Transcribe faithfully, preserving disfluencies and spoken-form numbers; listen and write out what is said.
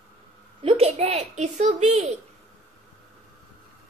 Look at that, it's so big.